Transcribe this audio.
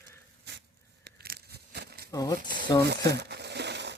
От сонце.